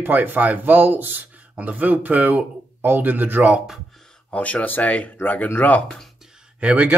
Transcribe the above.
3.5 volts on the Voopoo holding the drop, or should I say drag and drop. Here we go.